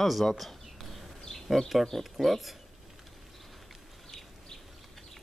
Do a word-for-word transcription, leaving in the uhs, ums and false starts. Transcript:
Назад. Вот так вот клац.